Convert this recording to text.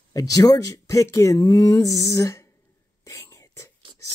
A George Pickens. Dang it.